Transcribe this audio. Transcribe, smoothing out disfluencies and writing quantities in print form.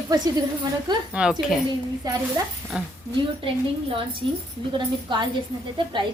వచ్చింది కూడా మనకు. చూడండి, ఈ శారీ కూడా new trending launching. ఇవి కూడా మీరు కాల్ చేసినట్లయితే ప్రైస్.